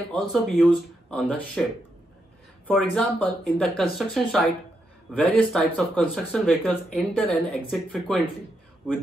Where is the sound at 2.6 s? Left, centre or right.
Centre.